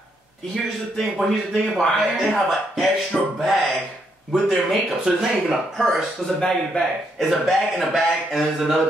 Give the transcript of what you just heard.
Here's the thing, but here's the thing about that. They have an extra bag with their makeup, so it's not even a purse. So it's a bag in a bag. It's a bag in a bag, and there's another.